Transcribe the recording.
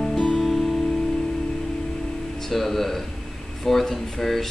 So the fourth and first.